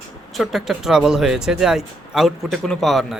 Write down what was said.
ছোট্ট একটা ট্রাবল হয়েছে যে আউটপুটে কোনো পাওয়ার নাই।